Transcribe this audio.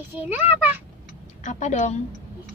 Sini apa? Apa dong?